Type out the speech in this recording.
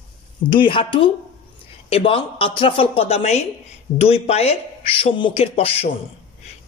দুই হাঁটু এবং আতরাফাল কদামাইন দুই পায়ের সম্মুখের পর্শন।